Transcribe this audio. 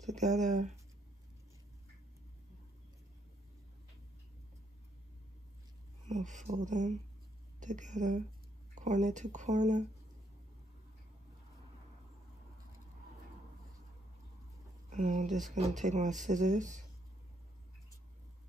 Together. I'm gonna fold them together, corner to corner. And I'm just gonna take my scissors.